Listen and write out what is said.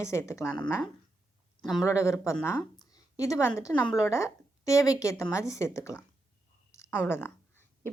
சேர்த்துக்கலாம். நம்மளோட விருப்பம்தான். இது வந்துட்டு நம்மளோட தேவைக்கேற்ற மாதிரி சேர்த்துக்கலாம். அவ்வளோதான்.